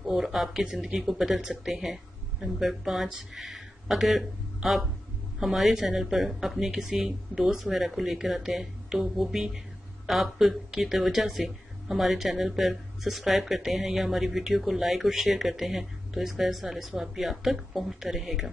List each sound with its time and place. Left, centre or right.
0.0 s speech: centre